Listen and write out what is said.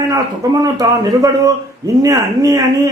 సుఖమును తానెరుగడు. నిన్నే అన్ని అని.